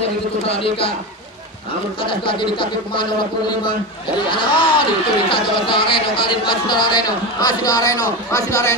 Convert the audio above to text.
Itu Saudara Dika. Namun kandas lagi di kaki pemain nomor 25 dari anak, oh, dicuri saja oleh Reno. Kali ini masih Reno, masih Reno, masih Reno.